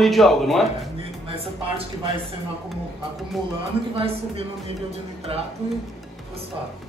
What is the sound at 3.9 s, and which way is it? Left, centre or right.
Speech, right.